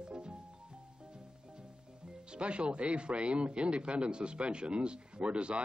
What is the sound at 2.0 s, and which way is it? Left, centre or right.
Speech, right.